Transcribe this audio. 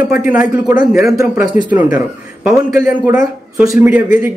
Party నాయకులు కూడా నిరంతరం ప్రశ్నిస్తూనే ఉంటారు. పవన్ కళ్యాణ్ కూడా సోషల్ మీడియా వేదిక.